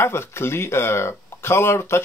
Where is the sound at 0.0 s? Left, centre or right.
Left.